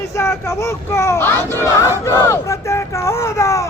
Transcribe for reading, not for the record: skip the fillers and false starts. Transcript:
విశాఖ ఉక్కు, ప్రత్యేక హోదా.